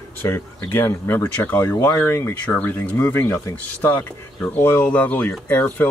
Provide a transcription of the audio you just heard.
So again, remember, check all your wiring, make sure everything's moving, nothing's stuck, your oil level, your air filter.